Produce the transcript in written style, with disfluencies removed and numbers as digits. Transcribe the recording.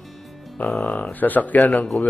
Sasakyan ng gobyerno.